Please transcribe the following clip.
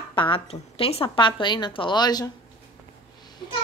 Sapato. Tem sapato aí na tua loja?